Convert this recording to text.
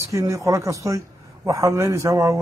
Kiinii qolo kastoy waxaad leynaysaa waa.